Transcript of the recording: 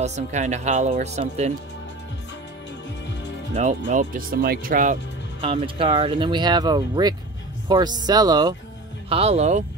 Some kind of hollow or something. Nope, nope, just a Mike Trout homage card. And then we have a Rick Porcello hollow.